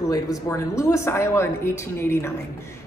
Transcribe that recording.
Kool-Aid was born in Lewis, Iowa in 1889.